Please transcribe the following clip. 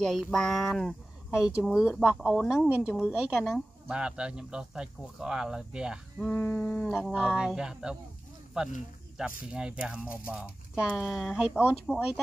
យាយបានហើយជំងឺរបស់ប្អូនហ្នឹងមានជំងឺអីកាលហ្នឹង? បាទ ទៅខ្ញុំដោះសាច់ខួរក្បាលឲ្យវះ ហ្នឹងហើយ វះទៅប៉ិនចាប់ពីថ្ងៃវះមកបង។ ចា ហើយប្អូនឈ្មោះអីទៅ?